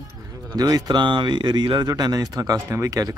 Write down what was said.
जो इस तरह भी रील जो टैना इस तरह कासते हैं भाई, क्या।